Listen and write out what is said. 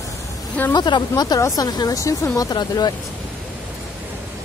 إحنا المطره بتمطر أصلا، إحنا ماشيين في المطره دلوقتي.